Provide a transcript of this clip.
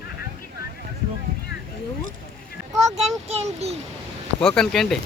Kokan candy. Konkan candy.